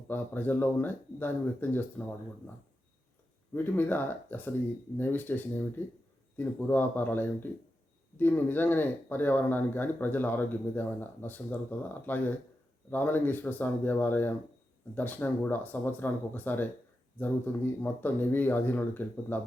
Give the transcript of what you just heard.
ప్రజల్లో ఉన్నాయి. దాన్ని వ్యక్తం చేస్తున్న వాళ్ళు కూడా ఉన్నారు. వీటి మీద అసలు ఈ నేవీ స్టేషన్ ఏమిటి, దీని పూర్వాపరాలు ఏమిటి, దీన్ని నిజంగానే పర్యావరణానికి కానీ ప్రజల ఆరోగ్యం మీద ఏమైనా నష్టం జరుగుతుందా? అట్లాగే రామలింగేశ్వర స్వామి దేవాలయం దర్శనం కూడా సంవత్సరానికి ఒకసారి జరుగుతుంది. మొత్తం నేవీ ఆధీనంలోకి వెళ్ళిపోతుంది.